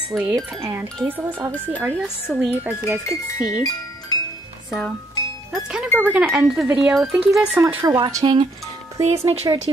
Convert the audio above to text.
Sleep, and Hazel is obviously already asleep, as you guys could see. So that's kind of where we're gonna end the video. Thank you guys so much for watching. Please make sure to